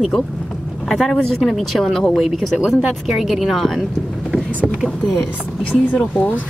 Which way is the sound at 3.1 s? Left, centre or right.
Centre.